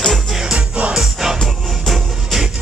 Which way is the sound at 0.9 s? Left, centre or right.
Centre.